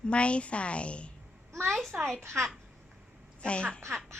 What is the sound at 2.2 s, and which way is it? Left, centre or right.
Speech, right.